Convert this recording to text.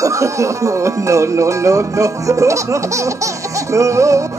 No, no, no, no.